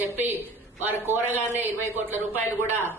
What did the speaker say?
చెప్పి వారు కోరగానే 20 కోట్ల రూపాయలు కూడా.